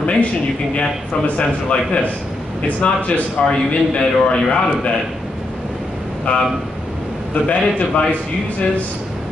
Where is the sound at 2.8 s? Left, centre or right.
Left.